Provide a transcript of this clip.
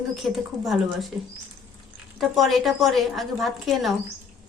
কিন্তু খেতে খুব ভালোবাসে। এটা পরে, এটা পরে, আগে ভাত খেয়ে নাও।